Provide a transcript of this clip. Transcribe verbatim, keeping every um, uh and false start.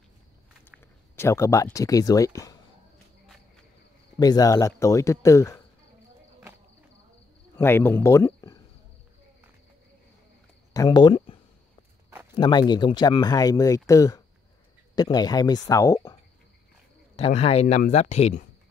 Chào các bạn trên cây duối. Bây giờ là tối thứ tư, ngày mùng bốn tháng bốn năm hai nghìn không trăm hai mươi tư, tức ngày hai mươi sáu tháng hai năm Giáp Thìn.